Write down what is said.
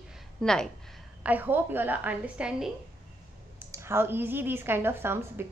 9. I hope you all are understanding how easy these kind of sums become.